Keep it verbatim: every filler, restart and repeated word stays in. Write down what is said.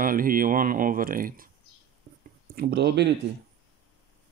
اللي هي one over eight. Probability.